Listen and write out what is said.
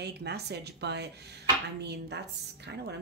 Vague message, but I mean, that's kind of what I'm